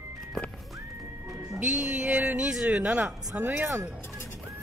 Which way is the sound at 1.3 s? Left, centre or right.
Right.